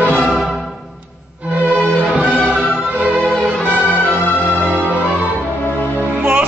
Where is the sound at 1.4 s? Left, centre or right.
Right.